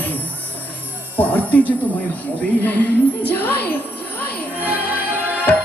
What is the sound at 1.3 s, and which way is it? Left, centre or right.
Music, left.